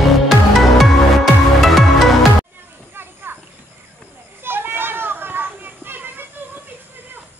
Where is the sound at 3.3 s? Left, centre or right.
Right.